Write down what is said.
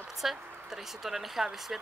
Otce, který si to nenechá vysvětlit.